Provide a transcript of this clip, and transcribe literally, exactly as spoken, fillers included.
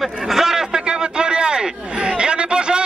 Зараз таке витворяють. Я не бажаю.